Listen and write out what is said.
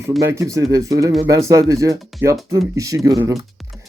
Ben kimseye de söylemiyorum. Ben sadece yaptığım işi görürüm.